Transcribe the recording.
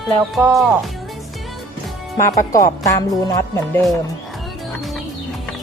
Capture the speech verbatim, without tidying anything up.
แล้วก็ มาประกอบตามรูน็อตเหมือนเดิม